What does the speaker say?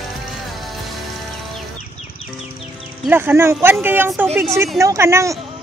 La kanang kuan kayo ang tubig sweet no kanang.